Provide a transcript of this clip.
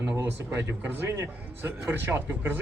На велосипеді в корзині, перчатки в корзині.